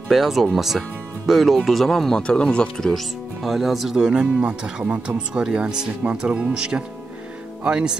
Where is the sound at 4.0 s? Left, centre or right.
Centre.